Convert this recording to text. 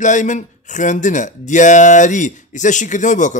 لای من خوێندنە دیاری. ئیستا شیکردنەوەی بۆ.